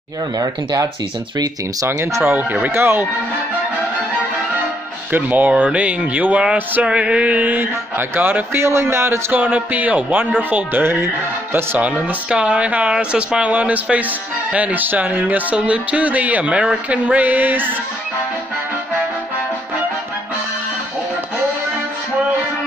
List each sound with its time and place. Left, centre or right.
1.9 s a man's voice: right
2.3 s speech: right
2.7 s a man's voice: right
5.1 s speech: right
8.5 s a man's voice: right
9.3 s a man's voice: right
12.3 s speech: centre